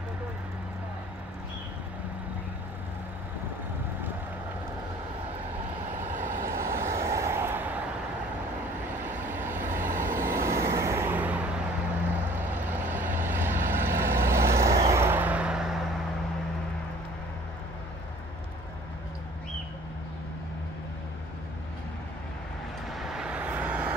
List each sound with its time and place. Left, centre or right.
6.0 s vehicle: right
6.5 s vehicle: centre
9.0 s vehicle: centre
9.8 s vehicle: right
10.4 s vehicle: centre
22.8 s vehicle: centre